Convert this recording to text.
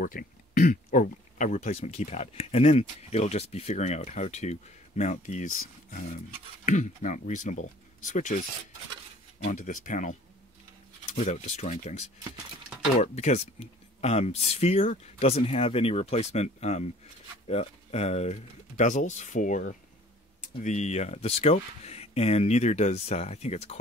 Working, or a replacement keypad. And then it'll just be figuring out how to mount these mount reasonable switches onto this panel without destroying things. Or because Sphear doesn't have any replacement bezels for the scope, and neither does I think it's